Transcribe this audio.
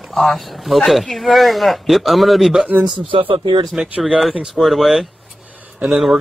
Awesome. Okay. Thank you very much. Yep, I'm going to be buttoning some stuff up here just make sure we got everything squared away. And then we're